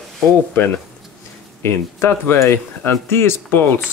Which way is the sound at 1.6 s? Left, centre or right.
Left.